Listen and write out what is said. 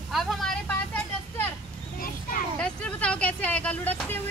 अब हमारे पास है डस्टर। डस्टर बताओ कैसे आएगा? लुढ़कते हुए।